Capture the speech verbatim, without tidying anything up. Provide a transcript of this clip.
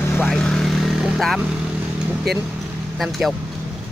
Bảy, bốn tám, bốn chín, năm chục.